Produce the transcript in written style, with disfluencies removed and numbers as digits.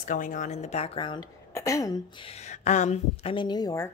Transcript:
Going on in the background. I'm in New York.